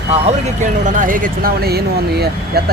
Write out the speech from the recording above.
ಅವರಿಗೆ ಕೇಳಿ ನೋಡೋಣ, ಹೇಗೆ ಚುನಾವಣೆ ಏನು ಅನ್ನೋ ಎತ್ತ.